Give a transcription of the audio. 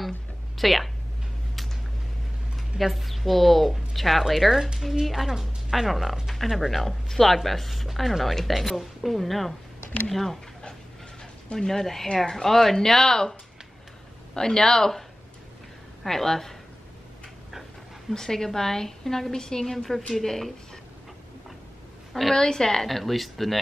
So yeah. I guess we'll chat later, maybe. I don't know. I never know. It's Vlogmas. I don't know anything. Oh, oh no. Oh no. Oh no, the hair. Oh no. Oh no. All right, love. I'm gonna say goodbye. You're not gonna be seeing him for a few days. I'm really sad. At least the next.